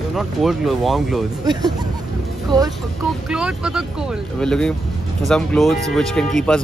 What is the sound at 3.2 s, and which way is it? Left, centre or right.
Speech, centre.